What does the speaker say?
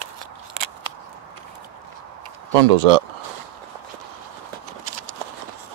Bundles up.